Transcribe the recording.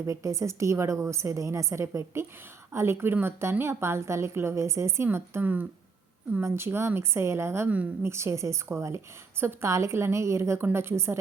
పెట్టేసి టీ వడపోసేదైనా సరే పెట్టి ఆ లిక్విడ్ మొత్తాన్ని ఆ పాల తాలికలో వేసేసి మొత్తం మంచిగా మిక్స్ అయ్యేలాగా మిక్స్ చేసేసుకోవాలి. సో తాలికలు అనేవి ఎరగకుండా చూసారు.